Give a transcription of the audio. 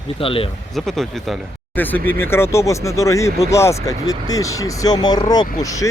Віталія. Запитують Віталія. Ти собі мікроавтобус недорогий, будь ласка, 2007 року.